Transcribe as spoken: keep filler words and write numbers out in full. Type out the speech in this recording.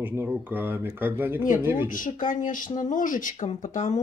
Можно руками, когда никто не Нет, лучше, видит. Конечно, ножичком, потому